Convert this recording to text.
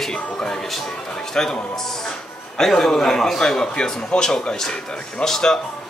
ひお買い上げしていただきたいと思います。ありがとうございます。今回はピアスの方を紹介していただきました。